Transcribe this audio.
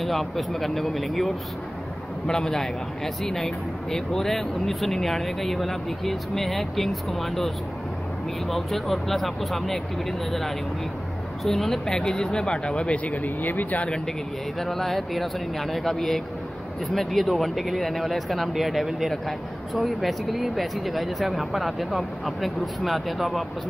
जो आपको इसमें करने को मिलेंगी और बड़ा मज़ा आएगा। ऐसी नाइट एक और है 1999 का, ये वाला आप देखिए, इसमें है Kings commandos मील वाउचर और प्लस आपको सामने एक्टिविटीज़ नज़र आ रही होंगी। सो इन्होंने पैकेजेस में बांटा हुआ है बेसिकली। ये भी 4 घंटे के लिए है। इधर वाला है 1399 का भी एक, जिसमें ये 2 घंटे के लिए रहने वाला है, इसका नाम डेयर डेविल दे रखा है। सो ये बेसिकली ये ऐसी जगह है, जैसे आप यहाँ पर आते हैं तो आप अपने ग्रुप्स में आते हैं तो आप आपस